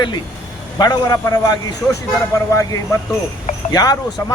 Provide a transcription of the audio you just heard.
ಬಡವರ ಪರವಾಗಿ, ಶೋಷಿತರ ಪರವಾಗಿ ಮತ್ತು ಯಾರು ಸಮಾಜ.